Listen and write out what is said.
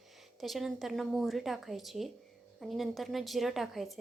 त्याच्यानंतरनं मोहरी टाकायची आणि नंतरनं जिरं टाकायचं.